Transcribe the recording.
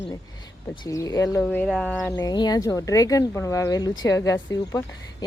ને પછી એલોવેરા ને અહીંયા જો ડ્રેગન પણ વાવેલું છે અગાસી ઉપર.